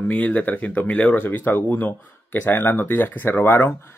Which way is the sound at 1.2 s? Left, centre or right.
Left.